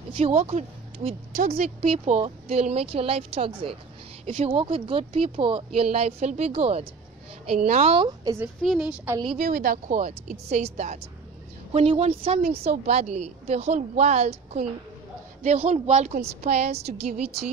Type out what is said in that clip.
If you work with toxic people, they will make your life toxic. If you work with good people, your life will be good. And now, as I finish, I leave you with a quote. It says that when you want something so badly, the whole world conspires to give it to you.